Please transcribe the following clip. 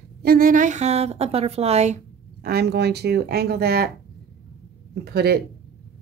And then I have a butterfly. I'm going to angle that and put it.